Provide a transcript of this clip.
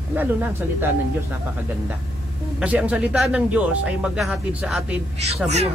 Lalo na ang salita ng Diyos, napakaganda. Kasi ang salita ng Diyos ay maghahatid sa atin sa buhay.